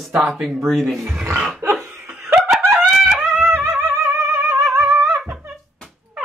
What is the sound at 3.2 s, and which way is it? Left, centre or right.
Music, centre.